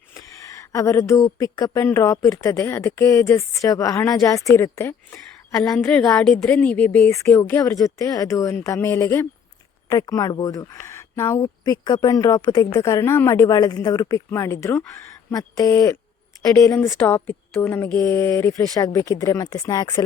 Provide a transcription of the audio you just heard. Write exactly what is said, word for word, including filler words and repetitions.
ಅವರದ್ದು pickup and drop ಇರ್ತದೆ, ಅದಕ್ಕೆ ಜಸ್ಟ್ ಹಣ ಜಾಸ್ತಿ ಇರುತ್ತೆ. ಅಲ್ಲಾಂದರೆ ಗಾಡಿ ಇದ್ದರೆ ನೀವೇ ಬೇಸ್ಗೆ ಹೋಗಿ ಅವರ ಜೊತೆ ಅದು ಎಂತ ಮೇಲೆಗೆ ಟ್ರೆಕ್ ಮಾಡ್ಬೋದು. ನಾವು pickup and drop ತೆಗೆದ ಕಾರಣ ಮಡಿವಾಳದಿಂದ ಅವರು ಪಿಕ್ ಮಾಡಿದರು. ಮತ್ತು ಎಡೆಯಲ್ಲೊಂದು ಸ್ಟಾಪ್ ಇತ್ತು ನಮಗೆ ರಿಫ್ರೆಶ್ ಆಗಬೇಕಿದ್ರೆ ಮತ್ತು ಸ್ನ್ಯಾಕ್ಸ್ ಎಲ್ಲ.